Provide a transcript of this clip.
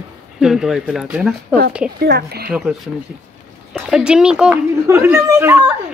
चलो दवाई पिलाते हैं ना। ओके। रखो इसको नीचे। और जिम्मी को।